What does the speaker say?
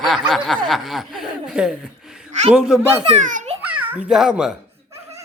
Buldum bak seni. Bir daha mı?